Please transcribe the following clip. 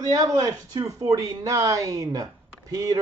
The Avalanche 249, Peter.